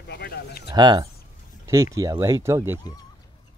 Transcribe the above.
हाँ ठीक किया, वही तो देखिए।